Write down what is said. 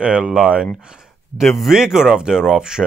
line, the vigor of the eruption.